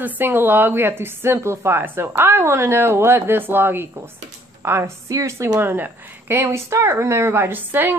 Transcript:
A single log, we have to simplify. So I want to know what this log equals. I seriously want to know. Okay, and we start, remember, by just setting